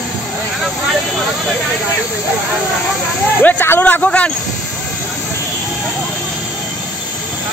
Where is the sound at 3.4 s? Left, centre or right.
Left.